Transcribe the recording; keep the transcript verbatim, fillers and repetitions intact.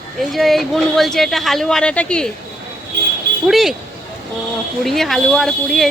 এই যে এই বোন বলছে এটা হালুয়া, আর এটা কি পুরি? ও পুরি, হালুয়া আর পুরি।